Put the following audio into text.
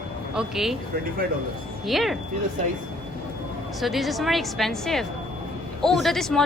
Okay. $25. Here. See the size. So this is more expensive. Oh, that is small.